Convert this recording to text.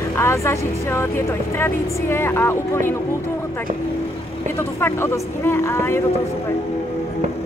A zažiť tieto ich tradície a úplne inú kultúru, tak je to tu fakt o dosť iné a je to tu super.